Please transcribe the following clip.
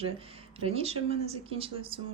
Вже раніше в мене закінчилась в цьому.